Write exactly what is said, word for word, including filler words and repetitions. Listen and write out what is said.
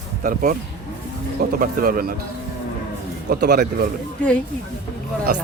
তারপর কত বাড়তে পারবেন আর কত বাড়াইতে পারবেন? দেখি কি করা।